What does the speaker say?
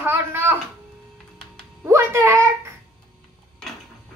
Oh no! What the heck?